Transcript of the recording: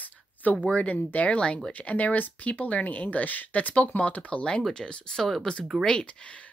the word in their language. And there was people learning English that spoke multiple languages. So it was great.